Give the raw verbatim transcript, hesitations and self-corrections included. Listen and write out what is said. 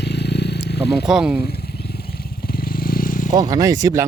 กับมองคล้อง คล้องข้างในสิบหลัง